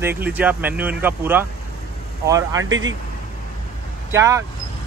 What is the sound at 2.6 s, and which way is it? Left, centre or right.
Speech, right.